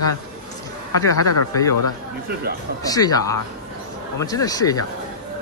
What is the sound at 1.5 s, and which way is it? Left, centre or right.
Speech, centre.